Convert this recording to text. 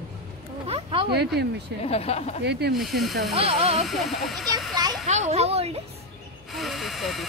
ATM machine, ATM machine sound. Oh, okay. You can fly. How old is? She's 30.